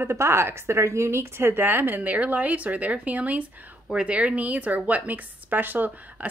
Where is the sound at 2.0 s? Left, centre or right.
Right.